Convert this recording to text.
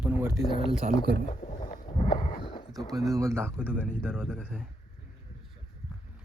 आपण वरती जायला चालू करू, तोपर्यंत तुम्हाला दाखवतो गणेश दरवाजा कसा आहे.